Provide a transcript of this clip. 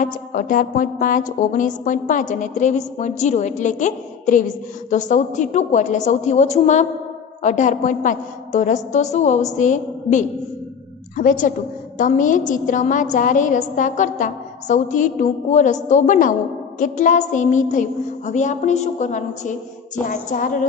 18.5, 19.5 અને 23.0 એટલે કે 23. તો સૌથી ટૂંકો એટલે સૌથી ઓછું માપ 18.5. તો રસ્તો શું આવશે? 2. હવે છઠ્ઠું, તમે ચિત્રમાં ચારેય રસ્તા કરતાં સૌથી ટૂંકો રસ્તો બનાવો, કેટલા સેમી થયું? હવે આપણે શું કરવાનું છે? જે આ ચાર